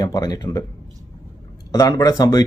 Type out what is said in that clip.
പറഞ്ഞിട്ടുണ്ട്. അതാണ് ഇവിടെ.